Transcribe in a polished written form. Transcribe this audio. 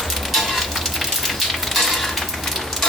(no speech)